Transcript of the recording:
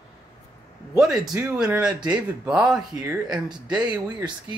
What it do, Internet? David Baugh here, and today we are ski